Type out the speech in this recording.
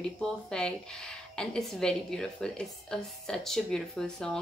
Perfect, and it's very beautiful. It's such a beautiful song.